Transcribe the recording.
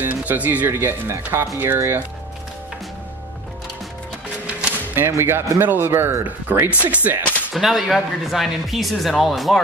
in, so it's easier to get in that copy area. And we got the middle of the bird. Great success. So now that you have your design in pieces and all in large,